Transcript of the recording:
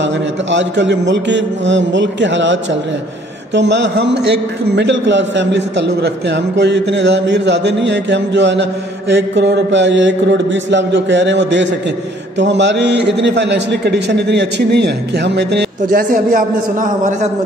मांग रहे हैं। तो आजकल जो मुल्क के हालात चल रहे हैं, तो हम एक middle class family से ताल्लुक़ रखते हैं। हम कोई इतने ज़्यादा अमीर ज़्यादा नहीं है कि हम जो है ना 1 करोड़ रुपए या 1 करोड़ 20 लाख जो कह रहे हैं वो दे सकें। तो हमारी इतनी फाइनेंशियली कंडीशन इतनी अच्छी नहीं है कि हम इतने। तो जैसे अभी आपने सुना, हमारे साथ।